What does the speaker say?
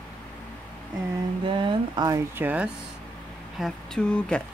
And then I just have to get